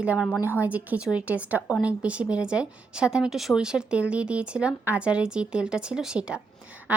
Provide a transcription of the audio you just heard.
আমার মনে হয় যে খিচুড়ির টেস্টটা অনেক বেশি বেড়ে যায়। সাথে আমি একটু সরিষার তেল দিয়ে দিয়েছিলাম, আচারের যে তেলটা ছিল সেটা। আর